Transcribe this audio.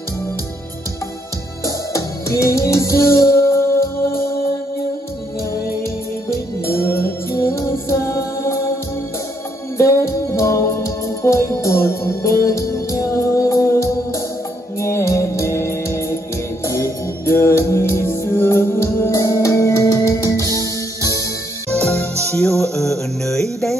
Khi xưa những ngày bên lửa chưa xa, đến hồng quay quần bên nhau, nghe mẹ kể chuyện đời xưa. Chiều ở nơi đây.